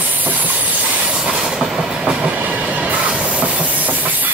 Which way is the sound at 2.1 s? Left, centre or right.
Right.